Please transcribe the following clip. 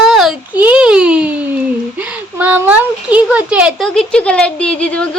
কি মামাম কি করছো? এত কিছু কালার দিয়েছি তোমাকে।